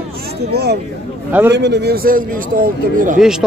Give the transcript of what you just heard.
Suti bor. Yemini bersangiz 5 ta 6 ta beradi. 5 ta.